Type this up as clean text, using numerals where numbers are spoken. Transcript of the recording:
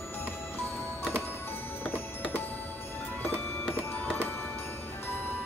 (no speech)